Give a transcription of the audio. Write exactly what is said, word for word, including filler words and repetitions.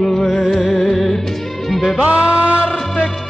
De darte.